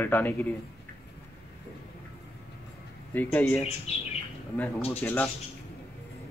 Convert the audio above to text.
पलटाने के लिए। ठीक है, ये मैं हूँ अकेला।